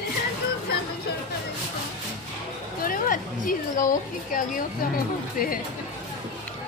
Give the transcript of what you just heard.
それはチーズが大きくあげようと思って。